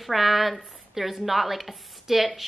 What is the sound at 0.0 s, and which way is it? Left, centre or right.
A woman's voice, centre.